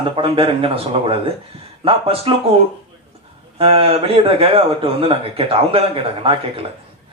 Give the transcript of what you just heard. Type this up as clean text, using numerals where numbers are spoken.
அந்த படம் பேர் எங்கே நான் சொல்லக்கூடாது. நான் ஃபர்ஸ்ட் லுக்கு வெளியிடுறதுக்காக அவர்கிட்ட வந்து நாங்கள் கேட்டோம். அவங்க தான் கேட்டாங்க, நான் கேட்கல.